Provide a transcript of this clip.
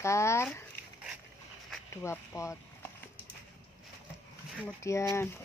Akar 2 pot. Kemudian.